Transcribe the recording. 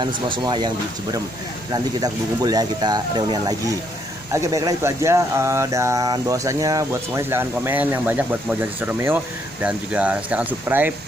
Semua-semua yang di Cibeureum. Nanti kita kumpul-kumpul ya, kita reunian lagi. Oke, baiklah itu aja, dan bahwasanya buat semuanya silahkan komen yang banyak buat Mojo Romeo dan juga silahkan subscribe.